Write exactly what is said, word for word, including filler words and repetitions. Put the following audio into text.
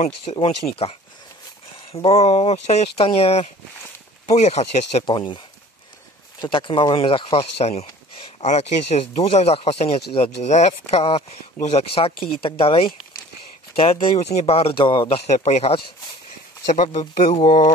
Łącznika, bo się jest w stanie pojechać jeszcze po nim przy takim małym zachwaszczeniu. Ale jak jest duże zachwaszczenie drzewka, duże krzaki i tak dalej, wtedy już nie bardzo da się pojechać. Trzeba by było.